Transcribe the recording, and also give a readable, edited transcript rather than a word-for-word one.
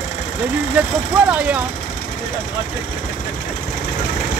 Il y a trop de poids à l'arrière. Hein.